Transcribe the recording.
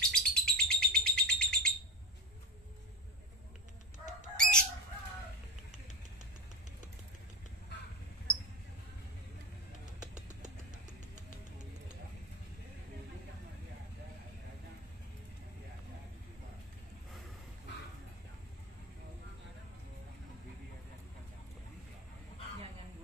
(no speech)